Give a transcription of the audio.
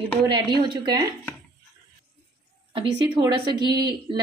ये dough ready हो चुका है। अब इसे थोड़ा सा घी।